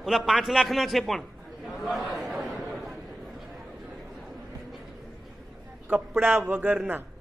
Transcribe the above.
ઓલા 5 લાખના છે, પણ કપડા વગરના.